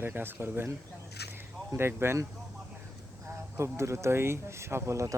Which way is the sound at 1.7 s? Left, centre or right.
Right.